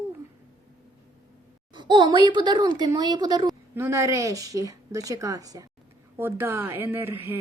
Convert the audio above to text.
О, мої подарунки, мої подарунки. Ну нарешті дочекався. О, да, НРГ.